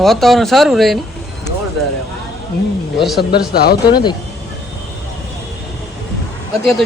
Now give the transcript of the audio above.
વાતાવરણ સારું રહે ને. જોરદાર. વરસાદ બરસાદ આવતો નથી અત્યારે તો.